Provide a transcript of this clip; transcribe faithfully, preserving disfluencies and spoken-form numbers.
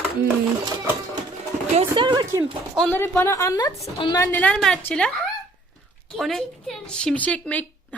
Hmm. Göster bakayım. Onları bana anlat. Onlar neler Mertçeler? O ne? Şimşek Mek.